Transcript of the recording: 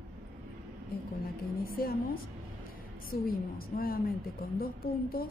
Con la que iniciamos, subimos nuevamente con dos puntos.